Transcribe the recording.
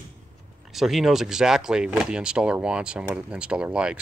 So he knows exactly what the installer wants and what the installer likes.